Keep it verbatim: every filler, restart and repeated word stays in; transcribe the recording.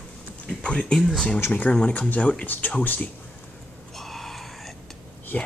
You put it in the sandwich maker, and when it comes out, it's toasty. What? Yeah.